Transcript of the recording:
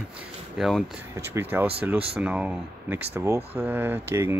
Ja, und jetzt spielt der AUC Lustenau nächste Woche gegen